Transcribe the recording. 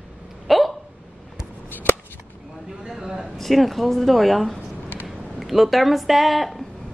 Oh! She done closed the door, you all. Little thermostat.